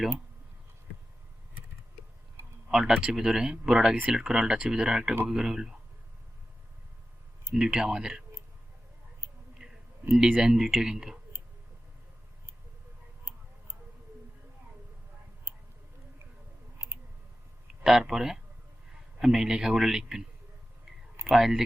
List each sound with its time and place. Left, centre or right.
2.6 s a sound: centre
3.0 s speech: centre
7.5 s speech: centre
9.6 s a sound: centre
10.3 s speech: centre
13.3 s tick-tock: right
16.7 s a sound: right
17.8 s speech: centre
21.2 s speech: centre